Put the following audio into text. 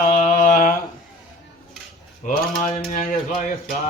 ఓం ఆదిన్యాయ స్వాయ.